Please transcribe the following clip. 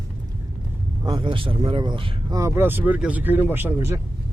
Arkadaşlar merhabalar. Ha, burası Bölükyazı köyünün başlangıcı.